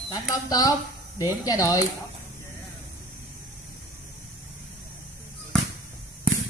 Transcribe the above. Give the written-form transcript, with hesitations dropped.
Đánh bóng tốt, điểm cho đội.